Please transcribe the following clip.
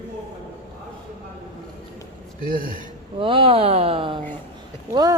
와. 와.